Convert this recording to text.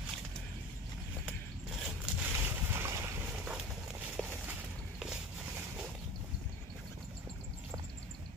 (no speech)